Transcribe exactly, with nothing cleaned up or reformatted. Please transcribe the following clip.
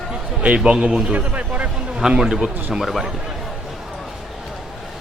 এই বঙ্গবন্ধুর ধানমন্ডি বত্রিশ নম্বরের বাড়িটি।